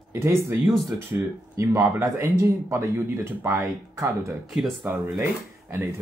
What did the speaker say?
It is used to immobilize the engine, but you need to buy Caluter kickstart relay, and it